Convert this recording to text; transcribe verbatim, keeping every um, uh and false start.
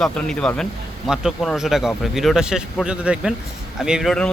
আপনারা নিতে পারবেন মাত্র পনেরোশো টাকা অফারে। ভিডিওটা শেষ পর্যন্ত দেখবেন। আমি এই ভিডিওটার।